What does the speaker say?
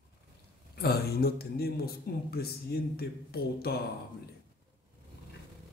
Ay, no tenemos un presidente potable.